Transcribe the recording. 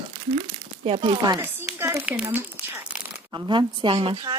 嗯。不要配饭了。这个选了吗？我们看香吗？